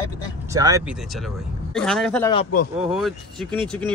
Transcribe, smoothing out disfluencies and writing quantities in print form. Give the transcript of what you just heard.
चाय पीते हैं, चलो भाई। खाना कैसा लगा आपको? ओहो चिकनी चिकनी।